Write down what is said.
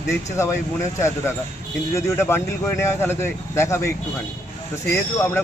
দেখছে সবাই মনে হচ্ছে এত টাকা, কিন্তু যদি ওটা বান্ডিল করে নেওয়া হয় তাহলে তো দেখাবে একটুখানি। তো সেহেতু আমরা।